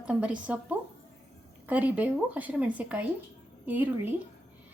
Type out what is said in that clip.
ಕೊತ್ತಂಬರಿ ಸೊಪ್ಪು, ಕರಿಬೇವು, ಹಸಿರು ಮೆಣಸಿನಕಾಯಿ, ಈರುಳ್ಳಿ.